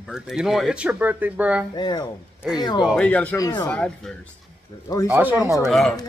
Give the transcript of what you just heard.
You know what? It's your birthday, bro. Damn. There you go. Wait, you got to show him the side first. Oh, I showed him already. Oh.